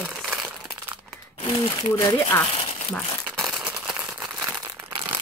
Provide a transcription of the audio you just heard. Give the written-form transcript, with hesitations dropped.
Este. Y juraría... Ah, vale.